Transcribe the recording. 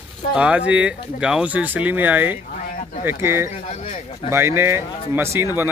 आज गांव सिरसली में आए एक भाई ने मशीन बनाई।